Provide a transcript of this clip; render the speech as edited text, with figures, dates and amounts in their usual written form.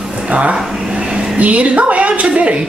Tá? E ele não é antiaderente.